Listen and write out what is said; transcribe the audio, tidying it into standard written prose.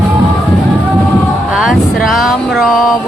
Asram.